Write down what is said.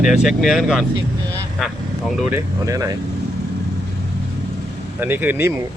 เดี๋ยวเช็คเนื้อกันก่อน เช็คเนื้อ อ่ะ ลองดูดิ เอาเนื้อไหน อันนี้คือนิ่ม